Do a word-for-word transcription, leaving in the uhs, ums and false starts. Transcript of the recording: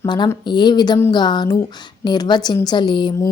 మనం ఏ విధంగానూ నిర్వచించలేము.